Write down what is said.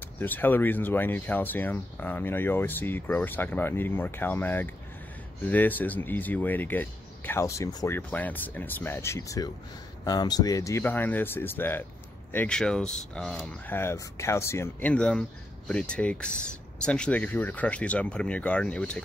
There's hella reasons why you need calcium. You know, you always see growers talking about needing more CalMag. This is an easy way to get calcium for your plants, and it's mad cheap too. So the idea behind this is that eggshells have calcium in them, but it takes, essentially, like if you were to crush these up and put them in your garden, it would take